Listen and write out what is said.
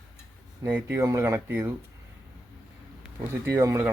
Negative നമ്മൾ connect ചെയ്തു, positive നമ്മൾ.